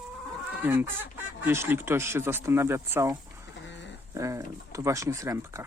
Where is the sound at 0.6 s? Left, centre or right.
Centre.